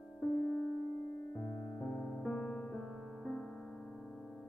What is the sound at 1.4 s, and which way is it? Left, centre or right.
Music, centre.